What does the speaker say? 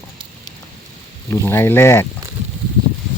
รุ่นไงแรก